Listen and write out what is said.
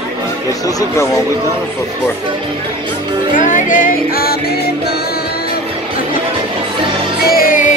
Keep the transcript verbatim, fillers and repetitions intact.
This is a good one. We've done it before. Friday, I'm in love. Hey.